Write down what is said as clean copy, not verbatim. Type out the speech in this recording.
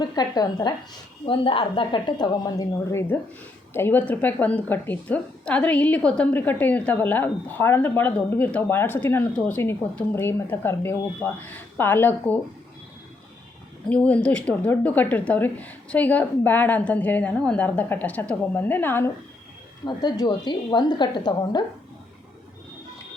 ಕಟ್ಟು ಅಂತಾರೆ. ಒಂದು ಅರ್ಧ ಕಟ್ಟೆ ತೊಗೊಂಬಂದೀನಿ ನೋಡಿರಿ. ಇದು 50 ರೂಪಾಯಿಗೆ ಒಂದು ಕಟ್ಟಿತ್ತು. ಆದರೆ ಇಲ್ಲಿ ಕೊತ್ತಂಬರಿ ಕಟ್ಟೆ ಏನಿರ್ತಾವಲ್ಲ, ಭಾಳ ಅಂದ್ರೆ ಭಾಳ ದೊಡ್ಡವು ಇರ್ತಾವೆ. ಭಾಳ ಸತಿ ನಾನು ತೋರ್ಸೀನಿ ಕೊತ್ತಂಬರಿ ಮತ್ತು ಕರಿಬೇವು, ಪಾಲಕ್ಕು, ಇವು ಅಂತೂ ಇಷ್ಟು ದೊಡ್ಡ ದೊಡ್ಡ ಕಟ್ಟಿರ್ತಾವೆ ರೀ. ಸೊ ಈಗ ಬೇಡ ಅಂತಂದು ಹೇಳಿ ನಾನು ಒಂದು ಅರ್ಧ ಕಟ್ಟು ಅಷ್ಟೇ ತೊಗೊಂಬಂದೆ. ನಾನು ಮತ್ತು ಜ್ಯೋತಿ ಒಂದು ಕಟ್ಟು ತೊಗೊಂಡು.